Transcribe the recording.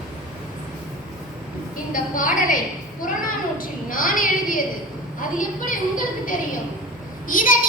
இந்த பாடலை புறநானூற்றில் நான் எழுதியது. அது எப்படி உங்களுக்கு தெரியும்? இதை.